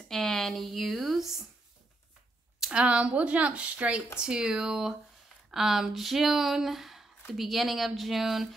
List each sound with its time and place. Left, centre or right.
0.1 s speech: centre
2.6 s speech: right
4.2 s speech: centre